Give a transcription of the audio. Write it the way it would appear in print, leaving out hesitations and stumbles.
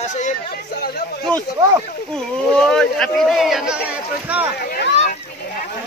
Dos. Uy, apili, yan na, ito.